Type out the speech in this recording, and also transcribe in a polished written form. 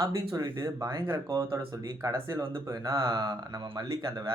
அப்படின்னு சொல்லிட்டு பயங்கர கோவத்தோட சொல்லி கடைசியில் வந்து பார்த்தீங்கன்னா நம்ம மல்லிக்கு அந்த